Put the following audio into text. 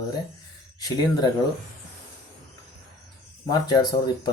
ಶಿಲೀಂಧ್ರಗಳು ಮಾರ್ಚ್ 2020.